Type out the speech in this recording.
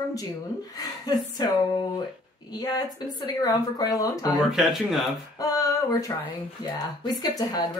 From June. So yeah, it's been sitting around for quite a long time. But we're catching up. We're trying. Yeah. We skipped ahead.